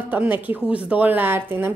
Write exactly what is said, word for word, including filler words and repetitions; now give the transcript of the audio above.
Adtam neki húsz dollárt, én nem.